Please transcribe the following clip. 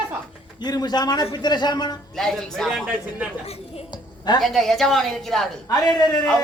இரும்பு சாமான, பித்தளை சாமான? பிளாஸ்டிக் சாமான். எங்க எஜமான் இருக்கிறார்கள். Array array, array, array.